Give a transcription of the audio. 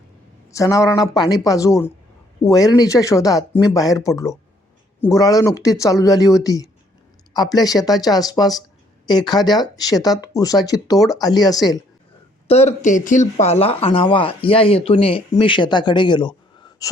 जनावरांना पाणी पाजवून वैरणीच्या शोधात मी बाहेर पडलो. गुऱ्हाळं नुकतीच चालू झाली होती. आपल्या शेताच्या आसपास एखाद्या शेतात ऊसाची तोड आली असेल तर तेथील पाला आणावा या हेतूने मी शेताकडे गेलो.